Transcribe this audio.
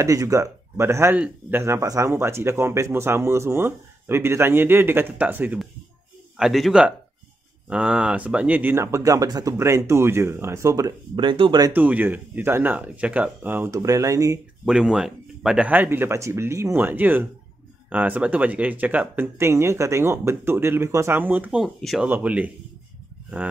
Ada juga, padahal dah nampak sama, pakcik dah compare semua sama semua, tapi bila tanya dia, dia kata tak sesuai. Ada juga. Sebabnya dia nak pegang pada satu brand tu je. So brand tu brand tu je. Dia tak nak cakap untuk brand lain ni boleh muat. Padahal bila pakcik beli, muat je. Sebab tu pakcik cakap pentingnya kalau tengok bentuk dia lebih kurang sama tu pun insya-Allah boleh.